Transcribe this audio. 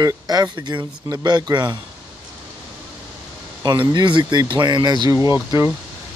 Africans in the background on the music they playing as you walk through.